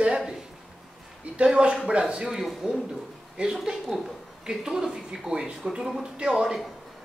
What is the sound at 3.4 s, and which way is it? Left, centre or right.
Speech, centre.